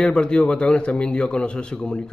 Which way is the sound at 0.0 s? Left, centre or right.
Centre.